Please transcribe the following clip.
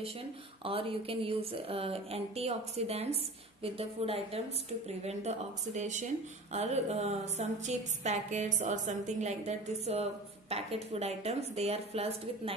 Or you can use antioxidants with the food items to prevent the oxidation, or some chips packets or something like that. This packet food items, they are flushed with